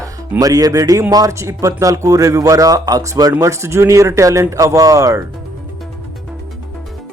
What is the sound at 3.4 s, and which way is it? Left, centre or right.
Speech, right.